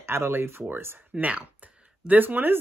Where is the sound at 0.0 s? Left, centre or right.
Right.